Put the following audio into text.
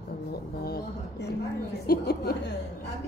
Allah Akbar.